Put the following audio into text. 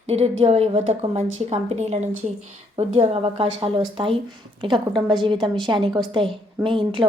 నిరుద్యోగ యువతకు మంచి కంపెనీల నుంచి ఉద్యోగ అవకాశాలు వస్తాయి. ఇక కుటుంబ జీవితం విషయానికి వస్తే మీ ఇంట్లో.